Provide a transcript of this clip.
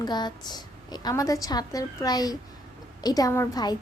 গাছ আমাদের ছাদের প্রায়, এটা আমার ভাই।